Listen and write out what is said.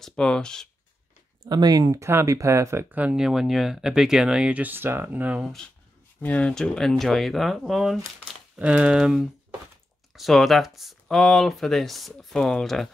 But I mean, can't be perfect, can you, when you're a beginner, you're just starting out. Yeah, do enjoy that one. So that's all for this folder.